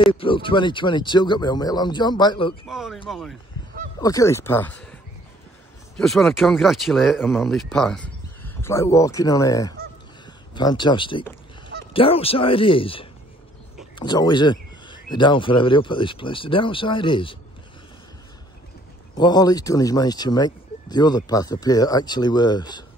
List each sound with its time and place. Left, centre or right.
0.0 s speech: centre
2.6 s speech: centre
5.9 s speech: centre
19.1 s speech: centre